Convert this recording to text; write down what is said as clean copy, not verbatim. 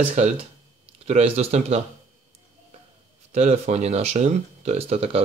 S-Health, która jest dostępna w telefonie naszym. To jest ta taka